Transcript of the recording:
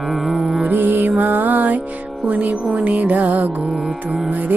Mori my, પુનિ પુનિ લાગુ તુમરે.